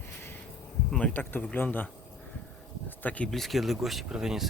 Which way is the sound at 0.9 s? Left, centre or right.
Centre.